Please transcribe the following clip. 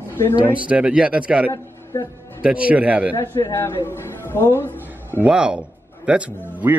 Don't stab it. Yeah, that's got it. That should have it. That should have it. Closed. Wow. That's weird.